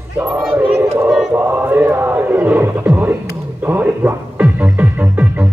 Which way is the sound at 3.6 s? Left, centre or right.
Right.